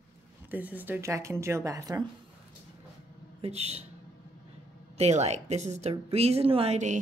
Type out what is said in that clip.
This is their Jack and Jill bathroom, which they like. This is the reason why they